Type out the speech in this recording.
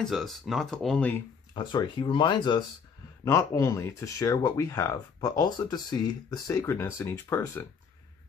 He reminds us not only to share what we have, but also to see the sacredness in each person.